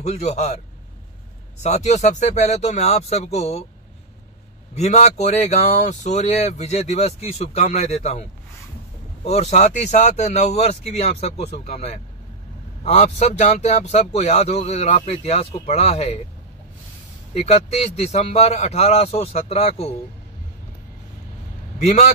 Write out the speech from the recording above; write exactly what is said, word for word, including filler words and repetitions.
हुल जोहार। साथियों, सबसे पहले तो मैं आप सबको भीमा कोरेगांव शौर्य विजय दिवस की शुभकामनाएं देता हूं और साथ ही साथ नववर्ष की भी आप सबको शुभकामनाएं। आप सब जानते हैं, आप सबको याद होगा अगर आपने इतिहास को पढ़ा है, इकतीस दिसंबर अठारह सौ सत्रह को भीमा।